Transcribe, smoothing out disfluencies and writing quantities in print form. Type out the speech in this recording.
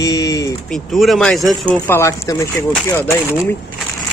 Pintura, mas antes vou falar que também chegou aqui, ó, da Ilume.